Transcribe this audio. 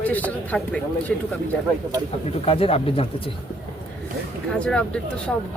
চেষ্টাটা থাকবে, সেটুকু আমি জানি। আপনি একটু কাজের আপডেট জানতে চাই। কাজের আপডেট তো সব।